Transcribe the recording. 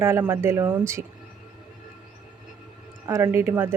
మధ్యలోంచి, ఆ రెండింటి మధ్య.